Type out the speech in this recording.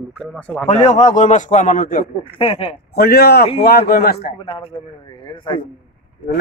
Local মাছৰ। সৰিয়হ খোৱা গৰৈ মাছ খোৱা মানুহ দিয়ক, সৰিয়হ খোৱা গৰৈ মাছ খায়।